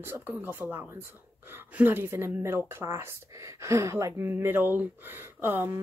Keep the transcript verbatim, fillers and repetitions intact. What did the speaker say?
I'm going off allowance. I'm not even in middle class, like middle, um.